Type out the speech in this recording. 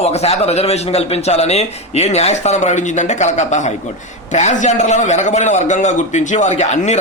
1% reservation కల్పించాలని ఏ న్యాయస్థానం ప్రకటించిందంటే Calcutta high court. ట్రాన్స్జెండర్లను వెనకబడిన వర్గంగా గుర్తించి వారికి అన్ని